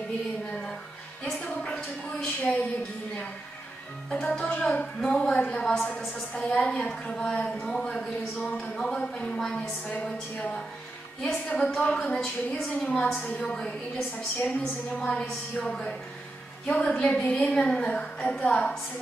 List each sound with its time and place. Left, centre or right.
0.5 s a sound: centre
1.8 s a woman's voice: left
4.1 s speech: centre
10.3 s a woman's voice: left
11.5 s a woman's voice: centre
16.6 s a woman's voice: left